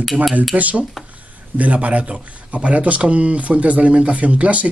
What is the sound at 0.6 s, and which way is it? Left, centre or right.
Speech, right.